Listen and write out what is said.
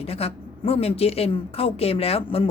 นะครับ เมื่อเมม GSM เข้าเกมแล้วมันหมด